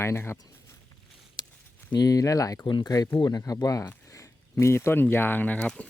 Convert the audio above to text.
นะครับ มีหลายๆคนเคยพูดนะครับว่า มีต้นยางนะครับ